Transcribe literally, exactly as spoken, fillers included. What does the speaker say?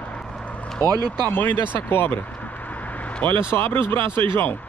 Olha o tamanho dessa cobra. Olha só, abre os braços aí, João.